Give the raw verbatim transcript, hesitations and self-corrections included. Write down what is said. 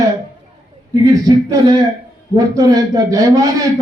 Ticket ಸಿಗ್ತದೆ, ಕೊಡ್ತಾರೆ ಅಂತ ದಯಮಾಡಿ.